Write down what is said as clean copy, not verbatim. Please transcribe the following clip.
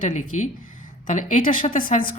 লিখি, তাহলে এইটার সাথে সাইন।